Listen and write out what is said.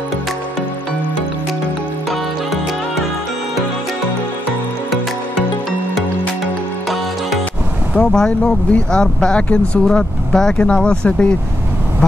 तो भाई लोग, we are back in Surat, back in our city.